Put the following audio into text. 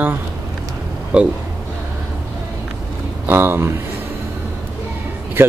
Oh. Because